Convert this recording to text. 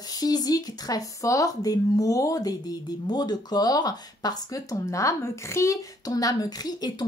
physiques très forts, des mots, des maux de corps, parce que ton âme crie et ton